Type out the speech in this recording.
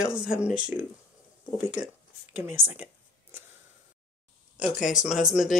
Else is having an issue. We'll be good. Give me a second. Okay, so my husband didn't.